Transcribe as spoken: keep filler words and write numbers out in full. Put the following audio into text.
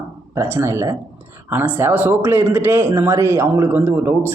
பிரச்சனை இல்லை. ஆனால் சேவை சோக்கில் இருந்துகிட்டே இந்த மாதிரி அவங்களுக்கு வந்து ஒரு டவுட்ஸ்.